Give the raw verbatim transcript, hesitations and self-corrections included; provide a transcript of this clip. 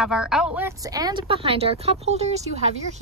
Have our outlets, and behind our cup holders, you have your heat.